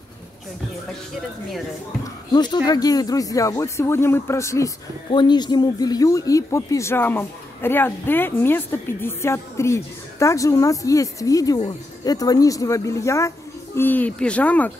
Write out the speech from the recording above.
Девчонки, большие размеры. Ну что, дорогие друзья, вот сегодня мы прошлись по нижнему белью и по пижамам. Ряд D, место 53. Также у нас есть видео этого нижнего белья и пижамок.